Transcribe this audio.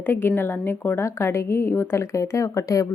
అయితే గిన్నెలన్నీ కూడా కడిగి యువతలకైతే ఒక టేబుల్.